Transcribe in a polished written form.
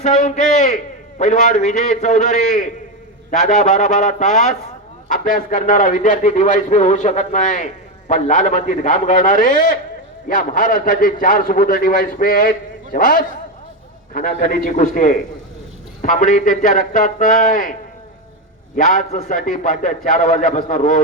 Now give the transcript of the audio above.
साळुंके, पैलवान विजय चौधरी. दादा, 12-12 तास अभ्यास करणारा विद्यार्थी डीवायएसपी होऊ शकत नाही, पण लाल मातीत घाम गाळणारे या महाराष्ट्राचे चार सुपुत्र डीवायएसपी आहेत. शबास. खानाखानीची कुस्ती आहे. थांबणे त्यांच्या रक्तात नाही. याच साठी पहाटे 4 वाजल्यापासून रोज.